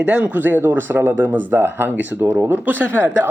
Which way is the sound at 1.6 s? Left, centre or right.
Right.